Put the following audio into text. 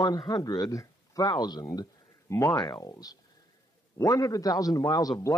100,000 miles. 100,000 miles of blood.